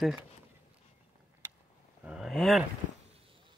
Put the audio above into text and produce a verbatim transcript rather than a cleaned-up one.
Ayan.